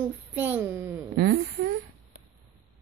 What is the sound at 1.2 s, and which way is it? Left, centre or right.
Speech, right.